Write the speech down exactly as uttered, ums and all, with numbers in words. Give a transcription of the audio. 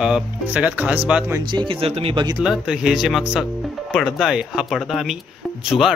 सगळ्यात खास बात म्हणजे की जर तुम्ही बघितलं तर हे जे मागचा पडदा आहे, हा पडदा आम्ही जुगाड.